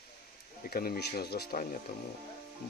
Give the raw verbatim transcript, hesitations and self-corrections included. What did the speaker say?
Економічного зростання, тому.